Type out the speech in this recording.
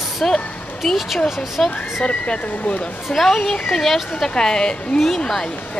С 1845 года. Цена у них, конечно, такая не маленькая.